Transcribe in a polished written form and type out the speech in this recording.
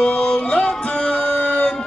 Landon.